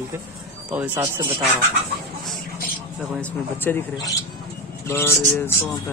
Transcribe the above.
तो हिसाब से बता रहा हूँ। देखो इसमें बच्चे दिख रहे बर्ड ये तो।